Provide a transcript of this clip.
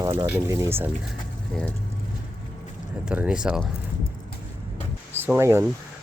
Saka natin linisan. Ayan. Ito rin isa oh. So ngayon,